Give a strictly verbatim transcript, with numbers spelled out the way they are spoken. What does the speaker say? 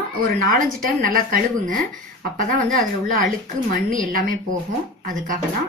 ஒரு நாலஞ்சு டைம் நல்லா கழுவுங்க. அப்பதான் வந்து அதில் உள்ள அழுக்கு மண் எல்லாமே போகும். அதுக்காக தான்.